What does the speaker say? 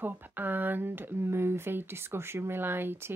And movie discussion related.